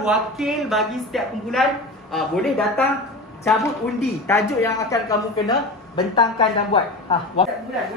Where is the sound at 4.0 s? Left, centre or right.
Centre.